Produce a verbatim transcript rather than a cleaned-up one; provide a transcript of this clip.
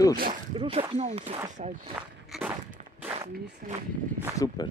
Już. Róże pnące posadzić. To niesamowite. Super.